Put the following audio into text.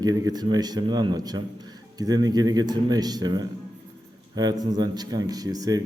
Geri getirme işlemini anlatacağım. Gideni geri getirme işlemi, hayatınızdan çıkan kişiyi sevgi